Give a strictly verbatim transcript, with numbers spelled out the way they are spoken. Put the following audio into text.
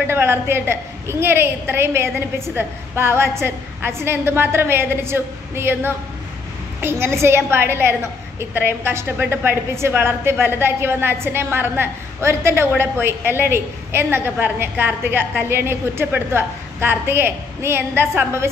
വളർത്തിയിട്ട് ഇങ്ങനെ ഇത്രയും വേദനിപ്പിച്ചത്. പാവ അച്ഛൻ, അച്ഛനെ എന്തുമാത്രം വേദനിച്ചു. നീയൊന്നും ഇങ്ങനെ ചെയ്യാൻ പാടില്ലായിരുന്നു. ഇത്രയും കഷ്ടപ്പെട്ട് പഠിപ്പിച്ച് വളർത്തി വലുതാക്കി വന്ന അച്ഛനെ മറന്ന് ഒരുത്തന്റെ കൂടെ പോയി അല്ലേടി എന്നൊക്കെ പറഞ്ഞ് കാർത്തിക കല്യാണിയെ കുറ്റപ്പെടുത്തുക. കാർത്തികേ, നീ എന്താ സംഭവിച്ചത്?